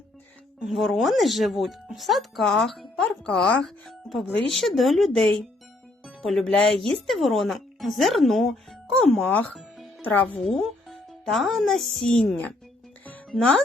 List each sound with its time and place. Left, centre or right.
0.8 s speech: centre
3.1 s speech: centre
3.8 s speech: centre
9.3 s speech: left
10.4 s speech: centre
13.3 s speech: centre